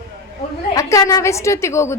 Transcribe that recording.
ಅಕ್ಕ, ನಾವೆಷ್ಟೊತ್ತಿಗೆ ಹೋಗುದು?